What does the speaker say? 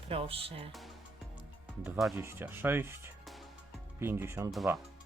Proszę. 26, 52.